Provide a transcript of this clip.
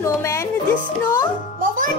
Snowman with the snow? Mama.